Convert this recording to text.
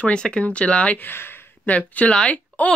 22nd of July. No, July.